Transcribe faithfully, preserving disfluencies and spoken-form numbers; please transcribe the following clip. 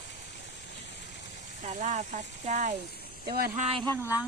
ศาลาพักใจ แต่ว่าทายทางหลัง